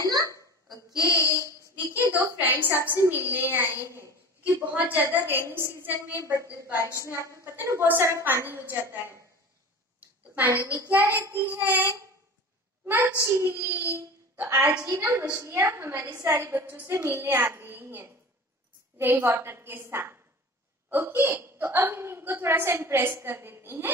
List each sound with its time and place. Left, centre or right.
0.0 s a sound: right
1.0 s child singing: left
2.3 s a woman's voice: right
4.4 s a woman's voice: centre
10.3 s a woman's voice: right
13.9 s a sound: right
14.6 s a woman's voice: centre
14.9 s a woman's voice: right